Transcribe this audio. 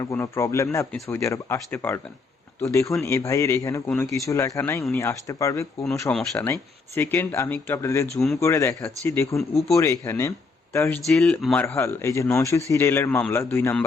কোনো প্রবলেম না, আপনি সৌদি আরব আসতে পারবেন। তো দেখুন, এ ভাইয়ের এখানে কোনো কিছু লেখা নাই, উনি আসতে পারবে, কোনো সমস্যা নাই। সেকেন্ড, আমি একটু আপনাদের জুম করে দেখাচ্ছি। দেখুন উপরে এখানে তাসজিল মারহাল, এই যে 900 সিরিয়ালের মামলা 2 নাম্বার।